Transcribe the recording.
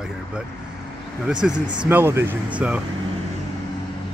Here, but you know, this isn't smell-o-vision, so.